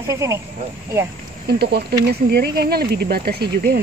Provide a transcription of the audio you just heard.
Sini. Iya. Untuk waktunya sendiri kayaknya lebih dibatasi juga ya.